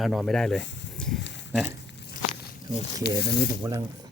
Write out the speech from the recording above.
นอนไม่ได้เลย นะ โอเคตอนนี้ผมกำลัง